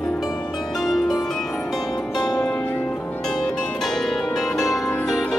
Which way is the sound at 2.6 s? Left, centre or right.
Left.